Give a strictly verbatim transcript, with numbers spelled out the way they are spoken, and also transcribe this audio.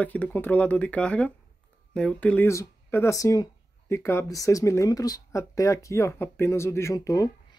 Aqui do controlador de carga, né, eu utilizo um pedacinho de cabo de seis milímetros até aqui, ó, apenas o disjuntor.